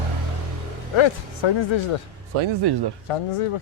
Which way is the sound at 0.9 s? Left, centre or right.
Left.